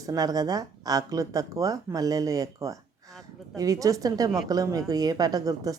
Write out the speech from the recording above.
చూస్తున్నారు కదా, ఆకులు తక్కువ మల్లెలు ఎక్కువ. ఇవి చూస్తుంటే మొక్కలు మీకు ఏ పాట గుర్తొస్తుంది?